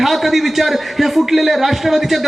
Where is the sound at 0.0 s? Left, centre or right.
Centre.